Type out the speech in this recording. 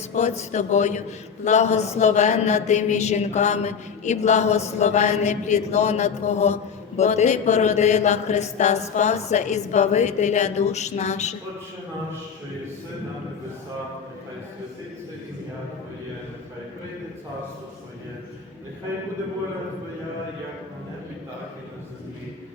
Господь з тобою, благословенна ти між жінками, і благословенний плід лона Твого, бо Ти породила Христа Спаса і Збавителя душ наших. Отче наш, що єси на небесах, нехай святиться ім'я Твоє, нехай прийде царство Твоє, нехай буде воля Твоя, як на небі, так і на землі.